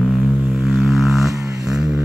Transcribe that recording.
(no speech)